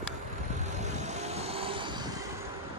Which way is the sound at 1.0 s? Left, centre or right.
Right.